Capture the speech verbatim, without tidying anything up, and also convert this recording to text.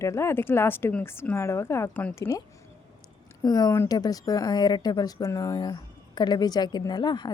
ಇರಲ್ಲ, ಅದಕ್ಕೆ ಲಾಸ್ಟಿಗೆ ಮಿಕ್ಸ್ ಮಾಡುವಾಗ ಹಾಕ್ಕೊತೀನಿ. ಈಗ ಒಂದು ಟೇಬಲ್ ಸ್ಪೂನ್, ಎರಡು ಟೇಬಲ್ ಸ್ಪೂನು ಕಡಲೆ ಬೀಜ ಹಾಕಿದ್ನಲ್ಲ.